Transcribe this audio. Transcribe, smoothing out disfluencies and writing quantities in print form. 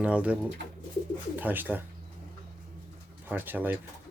Aldığı bu taşla parçalayıp.